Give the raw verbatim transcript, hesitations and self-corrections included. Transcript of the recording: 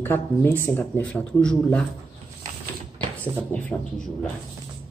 kat, men senkantnèf lan toujou la. senkantnèf lan toujou la.